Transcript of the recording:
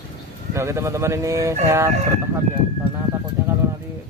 Nah, oke teman-teman, ini saya bertahap ya, karena takutnya kalau nanti